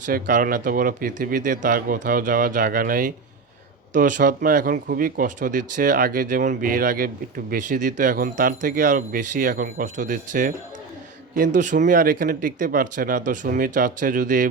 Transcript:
কারণ এত বড় পৃথিবীতে তার কোথাও যাওয়া জায়গা নেই। তো সৎমা এখন খুবই কষ্ট দিচ্ছে। আগে যেমন বিয়ের আগে একটু বেশি দিত, এখন তার থেকে আরও বেশি এখন কষ্ট দিচ্ছে। কিন্তু সুমি আর এখানে টিকতে পারছে না। তো সুমি চাচ্ছে যদি এই